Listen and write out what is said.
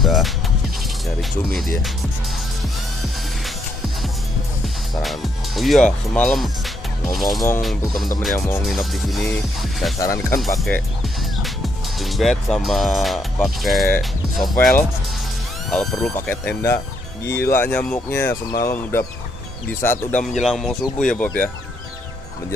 Udah nyari cumi dia. Saran. Oh iya, semalam ngomong-ngomong untuk teman-teman yang mau nginep di sini, saya sarankan pakai spring bed sama pakai sovel. Kalau perlu pakai tenda. Gila nyamuknya semalam udah di saat udah menjelang mau subuh ya Bob ya.